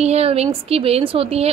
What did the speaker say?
हैं, विंग्स की वेन्स होती हैं।